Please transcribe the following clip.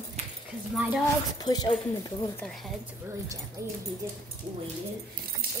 Because my dogs push open the door with their heads really gently, and he just waited.